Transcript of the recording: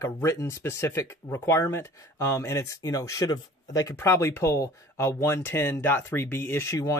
A written specific requirement. And it's, you know, they could probably pull a 110.3b issue 1.